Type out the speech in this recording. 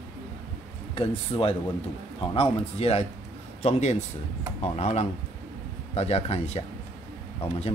跟室外的温度。好，那我们直接来装电池，好，然后让大家看一下。好，我们先。